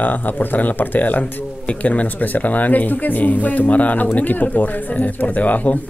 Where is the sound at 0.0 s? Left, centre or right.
Left.